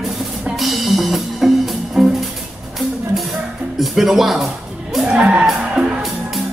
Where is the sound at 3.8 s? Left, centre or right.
Centre.